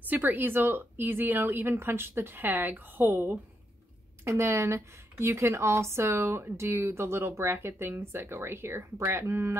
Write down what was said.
Super easy, and it'll even punch the tag hole. And then you can also do the little bracket things that go right here. Bratten,